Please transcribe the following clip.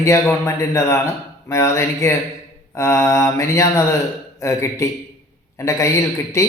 India ഗവൺമെൻറ്റിൻ്റെതാണ്. അതെനിക്ക് മെനിഞ്ഞാന്നത് കിട്ടി, എന്റെ കയ്യിൽ കിട്ടി.